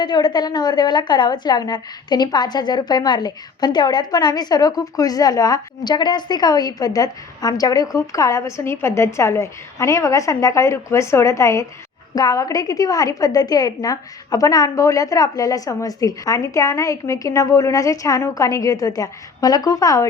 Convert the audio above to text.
तेवढं त्याला नवरदेवाला करावंच लागणार. त्यांनी 5000 रुपये मारले, पण तेवढ्यात पण आम्ही सर्व खूप खुश झालो. हा, तुमच्याकडे असते का हो ही पद्धत? आमच्याकडे खूप काळापासून ही पद्धत चालू आहे. आणि हे बघा, संध्याकाळी रुखवत सोडत आहेत. गावाकडे किती भारी पद्धती आहेत ना, आपण अनुभवल्या तर आपल्याला समजतील. आणि त्या ना एकमेकींना बोलून असे छान उखाणे घेत होत्या, मला खूप आवडलं.